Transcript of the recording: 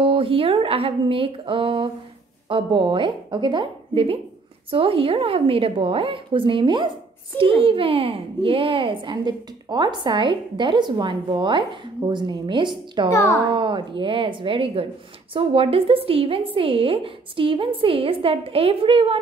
So here I have make a boy, okay, that baby. So here I have made a boy whose name is Steven. Yes, and the odd side there is one boy whose name is Todd. Yes, very good. So what does the Steven say? Steven says that everyone